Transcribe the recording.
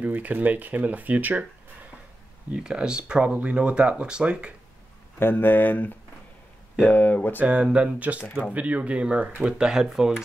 We could make him in the future. You guys probably know what that looks like. And then, what's it? And then just the video gamer with the headphones.